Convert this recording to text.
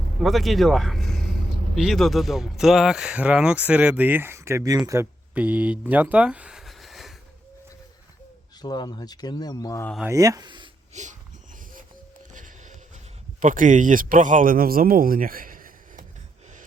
Отакі діла. Їду додому. Так, ранок середи, кабінка піднята. Шлангочки немає. Поки є прогалина в замовленнях.